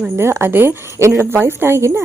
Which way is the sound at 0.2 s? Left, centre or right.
Right.